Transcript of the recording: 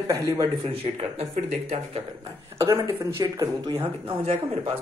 पहली बार डिफरेंशिएट करते हैं, फिर देखते हैं आगे क्या करना है। अगर मैं डिफरेंशिएट करूं तो यहाँ कितना हो जाएगा मेरे पास?